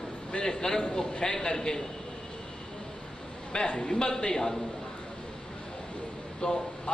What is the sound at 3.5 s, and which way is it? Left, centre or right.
A man's voice, left.